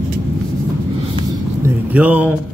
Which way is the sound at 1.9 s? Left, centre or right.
Centre.